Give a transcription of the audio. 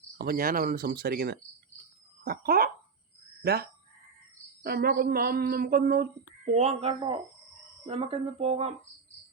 അപ്പോൾ ഞാൻ അവനോട് സംസാരിക്കുന്നത്, ഡാ, നമുക്കൊന്ന് പോകാം കേട്ടോ, നമുക്കിന്ന് പോകാം.